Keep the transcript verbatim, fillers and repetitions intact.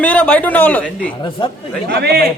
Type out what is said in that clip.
మీరే బయట ఉన్న వాళ్ళు. రండి.